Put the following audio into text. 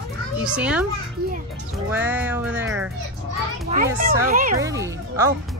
You see him? Yeah. It's way over there. He is so pretty. Oh.